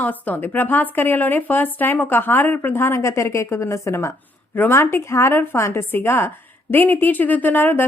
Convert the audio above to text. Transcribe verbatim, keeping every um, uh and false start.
వస్తోంది. Prabhas కెరియర్లోనే first time ఒక horror ప్రధానంగా తెరకెక్కుతున్న cinema. Romantic horror ఫ్యాంటసీగా దీన్ని తీర్చిదిద్దుతున్నారు.